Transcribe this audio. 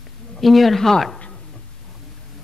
In your heart.